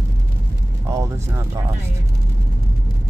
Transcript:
All is not lost.